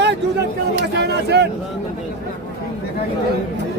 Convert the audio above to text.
দুধের কেন বসেন আছেন?